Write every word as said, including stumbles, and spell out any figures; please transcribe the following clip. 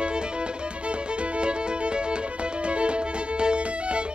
(no speech)